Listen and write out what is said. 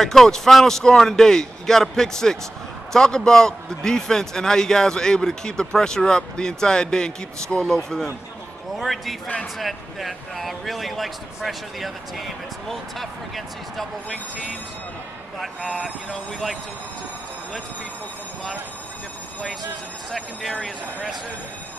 Coach, final score on the day. You got a pick six. Talk about the defense and how you guys were able to keep the pressure up the entire day and keep the score low for them. Well, we're a defense that really likes to pressure the other team. It's a little tougher against these double wing teams, but you know, we like to blitz people from a lot of different places, and the secondary is aggressive.